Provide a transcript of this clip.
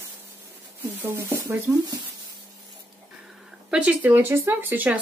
Головку возьму. Почистила чеснок, сейчас